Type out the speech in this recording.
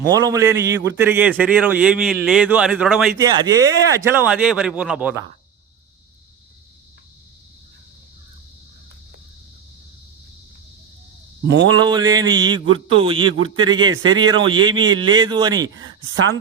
మూలము లేని ఈ గుర్తిరిగే శరీరం ఏమీ లేదు అని దృఢమైతే అదే అచలం, అదే పరిపూర్ణ బోధ. మూలము లేని ఈ గుర్తు, ఈ గుర్తిరిగే శరీరం ఏమీ లేదు అని.